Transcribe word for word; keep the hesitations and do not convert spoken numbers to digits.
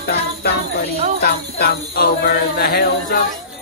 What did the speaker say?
Thump, thumpity, thump, thump over the hills of.